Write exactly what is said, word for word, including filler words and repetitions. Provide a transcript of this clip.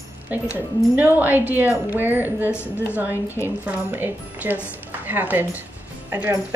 Like I said, no idea where this design came from. It just happened. I dreamt.